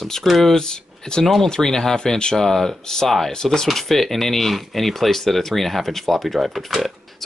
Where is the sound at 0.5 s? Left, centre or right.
Centre.